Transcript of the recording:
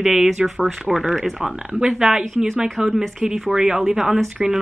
Days, your first order is on them. With that, you can use my code MissKatie40. I'll leave it on the screen and